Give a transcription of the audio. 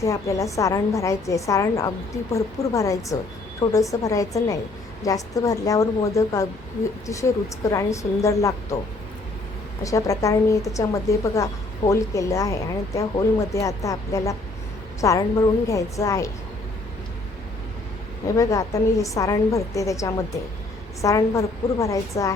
ते आपल्याला सारण भरायचे. सारण अगदी भरपूर भरायचं, थोडंसं भरायचं नाही. जास्त भरल्यावर मोदक अतिशय रुचकर आणि सुंदर लागतो. अशा प्रकारे मी त्याच्यामध्ये बघा होल केलं आहे आणि त्या होलमध्ये आता आपल्याला सारण भरून घ्यायचं आहे. हे बघा, आता मी हे सारण भरते. त्याच्यामध्ये सारण भरपूर भरायचं आहे.